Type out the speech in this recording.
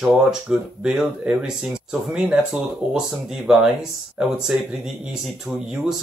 Charge, good build, everything. So for me, an absolute awesome device. I would say pretty easy to use.